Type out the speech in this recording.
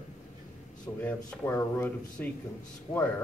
So we have square root of secant square.